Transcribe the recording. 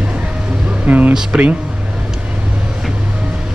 Yung spring.